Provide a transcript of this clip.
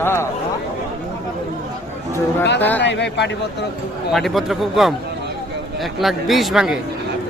জোড়াটা পাটিপত্র খুব কম, 1,20,000 ভাঙে।